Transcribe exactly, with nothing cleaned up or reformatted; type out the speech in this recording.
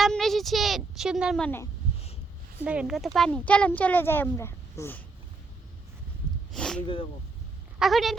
আমরা এসেছি সুন্দরবনে। দেখেন কত পানি। চলেন চলে যাই আমরা। এখন।